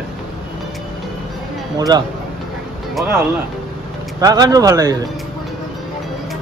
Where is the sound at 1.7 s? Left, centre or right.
Centre.